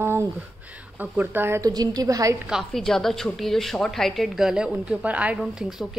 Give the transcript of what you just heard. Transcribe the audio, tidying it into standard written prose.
कुर्ता है। तो जिनकी भी हाइट काफ़ी ज़्यादा छोटी है, जो short heighted girl है, उनके ऊपर I don't think so कि